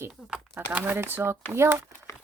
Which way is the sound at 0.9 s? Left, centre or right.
Right.